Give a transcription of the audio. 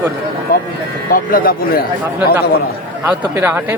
করবেন? পাবনা দাপুনিয়া। আপনার আওতাপাড়া হাটে।